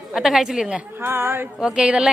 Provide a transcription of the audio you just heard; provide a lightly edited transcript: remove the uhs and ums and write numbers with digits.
அத்தை ஹாய் சொல்லிருங்க. Hi. Okay, இதெல்லாம்.